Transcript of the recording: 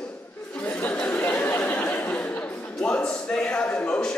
Once they have emotion,